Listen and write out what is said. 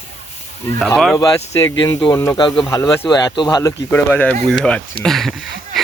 ভালোবাসছে কিন্তু অন্য কাউকে ভালোবাসে, ও এত ভালো কি করে বাসে আমি বুঝতে পারছি না।